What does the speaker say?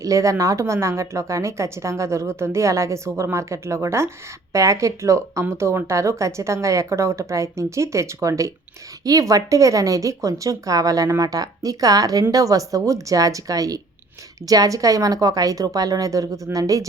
లేదా నాటుమందు అంగట్లో కానీ ఖచ్చితంగా దొరుకుతుంది. అలాగే సూపర్ మార్కెట్లో కూడా ప్యాకెట్లో అమ్ముతూ ఉంటారు. ఖచ్చితంగా ఎక్కడో ఒకటి ప్రయత్నించి తెచ్చుకోండి. ఈ వట్టివేరు అనేది కొంచెం కావాలన్నమాట. ఇక రెండవ వస్తువు జాజికాయ. జాజికాయ మనకు ఒక 5 రూపాయల్లోనే దొరుకుతుందండి.